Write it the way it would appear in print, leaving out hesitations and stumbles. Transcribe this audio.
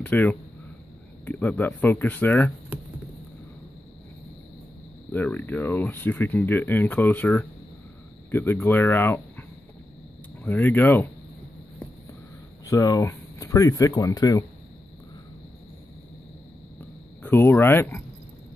Too. Let that focus there. There we go. See if we can get in closer. Get the glare out. There you go. So it's a pretty thick one too. Cool, right?